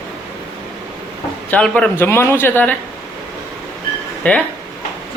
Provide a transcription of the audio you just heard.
ચાલ પરમ, જમવાનું છે તારે? હે?